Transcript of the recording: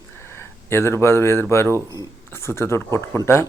ఎదురు బదురు ఎదురు బారు సుత్తితోటి కొట్టుకుంటా.